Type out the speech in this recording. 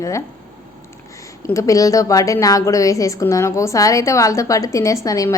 కదా. ఇంకా పిల్లలతో పాటే నాకు కూడా వేసేసుకున్నాను. ఒక్కొక్కసారి అయితే వాళ్ళతో పాటు తినేస్తాను. ఈ.